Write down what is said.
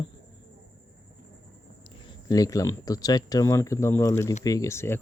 লিখলাম। তো চারটার মান কিন্তু আমরা অলরেডি পেয়ে গেছি।